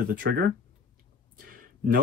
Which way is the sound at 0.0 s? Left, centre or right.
Right.